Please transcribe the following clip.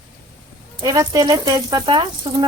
এবার তেলে তেজপাতা, শুকনো।